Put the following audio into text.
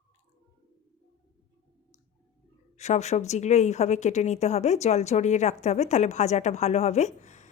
সব সবজিগুলো এইভাবে কেটে নিতে হবে, জল ঝরিয়ে রাখতে হবে, তাহলে ভাজাটা ভালো হবে।